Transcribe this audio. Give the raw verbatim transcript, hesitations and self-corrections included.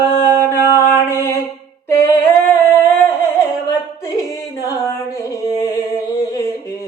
നാണേ തേവത്തിനാണേ.